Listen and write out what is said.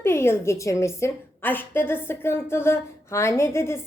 Bir yıl geçirmişsin. Aşkta da sıkıntılı, hanede de.